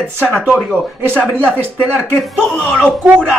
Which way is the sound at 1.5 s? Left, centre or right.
Centre.